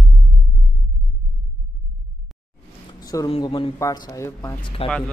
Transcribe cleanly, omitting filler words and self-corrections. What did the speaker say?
सोरुमको पनि पार्ट्स आयो, 5 कार्टुन।